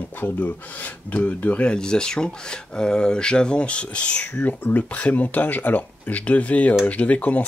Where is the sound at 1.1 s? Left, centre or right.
Left.